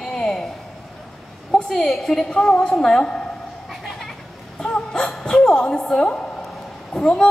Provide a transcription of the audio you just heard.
혹시 규리 팔로우 하셨나요? 팔로우 안 했어요? 그러면.